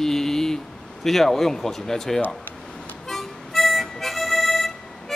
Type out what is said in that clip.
接下来我用口琴来吹啊。